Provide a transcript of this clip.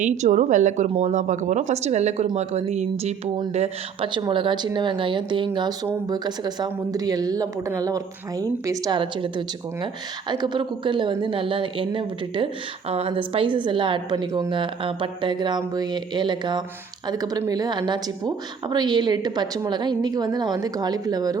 நெய்ச்சோறும் வெள்ளை குருமாவும் தான் பார்க்க போகிறோம். ஃபஸ்ட்டு வெள்ளை குருமாவுக்கு வந்து இஞ்சி, பூண்டு, பச்சை மிளகா, சின்ன வெங்காயம், தேங்காய், சோம்பு, கசகசா, முந்திரி எல்லாம் போட்டு நல்லா ஒரு ஃபைன் பேஸ்ட்டாக அரைச்சி எடுத்து வச்சுக்கோங்க. அதுக்கப்புறம் குக்கரில் வந்து நல்லா எண்ணெய் விட்டுட்டு அந்த ஸ்பைசஸ் எல்லாம் ஆட் பண்ணிக்கோங்க. பட்டை, கிராம்பு, ஏலக்காய், அதுக்கப்புறமேலு அன்னாச்சி பூ, அப்புறம் 7-8 பச்சை மிளகாய். இன்றைக்கி வந்து நான் வந்து காலிஃப்ளவரும்.